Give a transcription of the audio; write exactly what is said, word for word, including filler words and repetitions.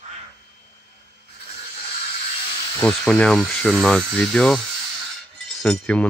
Cum spuneam și în alt video, suntem